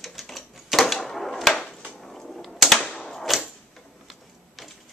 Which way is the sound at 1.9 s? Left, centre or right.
Centre.